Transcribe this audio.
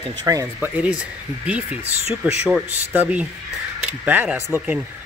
Trans, but it is beefy, super short, stubby, badass looking.